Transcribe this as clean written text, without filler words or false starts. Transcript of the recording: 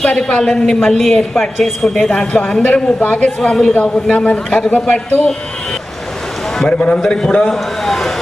పరిపాలనని మళ్ళీ ఏర్పాటు చేసుకునే దాంట్లో అందరము భాగస్వాములుగా ఉన్నామని గర్వపడుతూ, మరి మనందరికి కూడా.